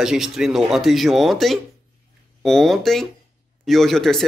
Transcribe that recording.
A gente treinou antes de ontem, ontem e hoje é o terceiro.